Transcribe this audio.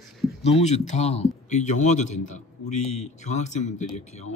너무 좋다. 이 영어도 된다. 우리 교환학생분들이 이렇게 영어.